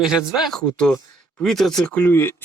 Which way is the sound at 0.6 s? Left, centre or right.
Centre.